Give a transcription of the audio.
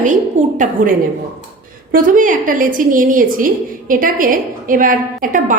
আমি পুরটা ভরে নেব। প্রথমেই একটা লেচি নিয়ে নিয়েছি, এটাকে এবার একটা।